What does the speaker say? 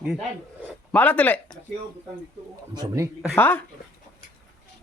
Maalat dili. Unsa man ni? Ha?